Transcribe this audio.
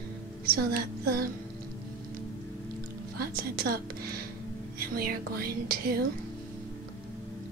So that the flat side's up, and we are going to.